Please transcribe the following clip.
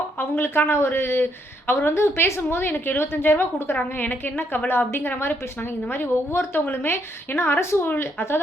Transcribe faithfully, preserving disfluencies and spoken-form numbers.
அவங்களுக்கான ஒரு அவர் வந்து பேசும்போது எனக்கு எழுபத்தஞ்சாயிரரூபா கொடுக்குறாங்க, எனக்கு என்ன கவலை அப்படிங்கிற மாதிரி பேசினாங்க. இந்த மாதிரி ஒவ்வொருத்தவங்களுமே, ஏன்னா அரசு அதாவது.